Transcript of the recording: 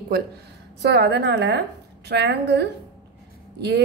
Equal. So அதனால் triangle.